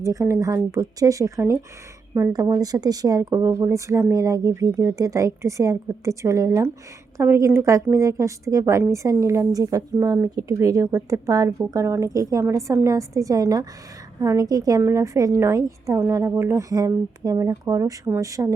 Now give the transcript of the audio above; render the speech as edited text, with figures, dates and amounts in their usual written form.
যেখানে ধান পুঁতছে সেখানে, মানে তোমাদের সাথে শেয়ার করব বলেছিলাম এর আগে ভিডিওতে, তাই একটু শেয়ার করতে চলে এলাম। তারপরে কিন্তু কাকিমাদের কাছ থেকে পারমিশন নিলাম যে কাকিমা আমি কি একটু ভিডিও করতে পারবো, কারণ অনেকেই ক্যামেরার সামনে আসতে চায় না, আর অনেকেই ক্যামেরা ফ্রেন্ড নয়। তা ওনারা বললো হ্যাঁ ক্যামেরা করো, সমস্যা নেই।